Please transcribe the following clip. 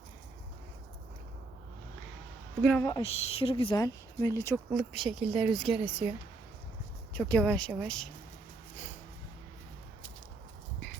Bugün hava aşırı güzel. Böyle çok ılık bir şekilde rüzgar esiyor. Çok yavaş yavaş.